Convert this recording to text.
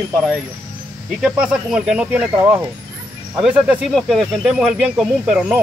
Para ellos. ¿Y qué pasa con el que no tiene trabajo? A veces decimos que defendemos el bien común, pero no.